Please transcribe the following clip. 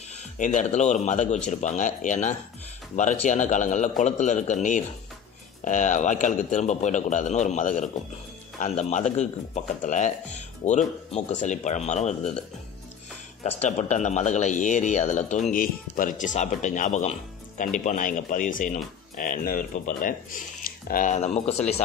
இந்த இடத்துல ஒரு மதகு வச்சுருப்பாங்க. ஏன்னா வறட்சியான காலங்களில் குளத்துல இருக்க நீர் வாய்க்காலுக்கு திரும்ப போயிடக்கூடாதுன்னு ஒரு மதகு இருக்கும். அந்த மதகுக்கு பக்கத்தில் ஒரு மூக்குசளி பழமரம் இருந்தது. கஷ்டப்பட்டு அந்த மதகுகளை ஏறி அதில் தொங்கி பறித்து சாப்பிட்ட ஞாபகம் கண்டிப்பாக நான் இங்கே பதிவு செய்யணும் விருப்பப்படுறேன். அந்த மூக்குசளி.